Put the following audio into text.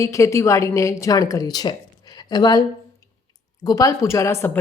ખેતીવાડીને જાણ કરી છે. અહેવાલ ગોપાલ પુજારા, સબ્બર.